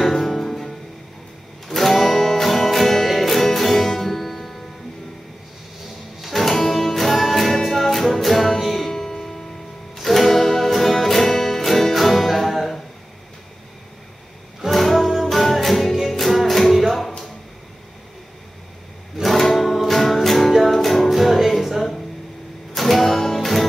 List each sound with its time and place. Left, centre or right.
0.1 s music: centre
6.2 s music: centre
8.9 s music: centre
9.9 s music: centre
14.7 s music: centre
16.7 s music: centre
19.2 s music: centre